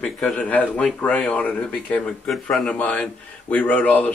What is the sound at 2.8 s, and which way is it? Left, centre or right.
Speech, left.